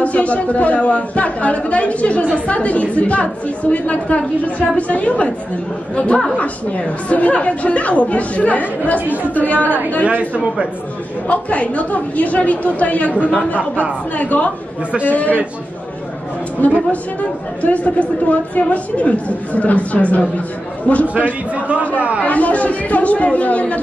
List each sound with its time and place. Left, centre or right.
0.0 s a woman's voice: left
5.9 s a woman's voice: centre
9.0 s speech: right
9.3 s speech: left
10.1 s a man's voice: right
11.2 s a woman's voice: left
16.9 s a woman's voice: left
21.1 s a man's voice: right
22.2 s a woman's voice: left